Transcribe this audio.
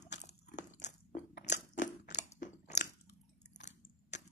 (no speech)